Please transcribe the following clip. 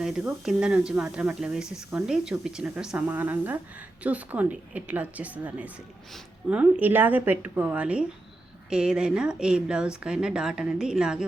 ఇదిగో కింద నుంచి మాత్రం అట్లా వేసేసుకోండి. చూపించినట్టు సమానంగా చూసుకోండి ఎట్లా వచ్చేస్తుంది అనేసి. ఇలాగే పెట్టుకోవాలి. ఏదైనా ఏ బ్లౌజ్కైనా డాట్ అనేది ఇలాగే.